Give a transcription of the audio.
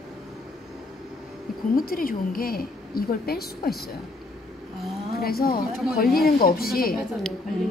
이 고무틀이 좋은 게 이걸 뺄 수가 있어요. 그래서 걸리는 거 없이.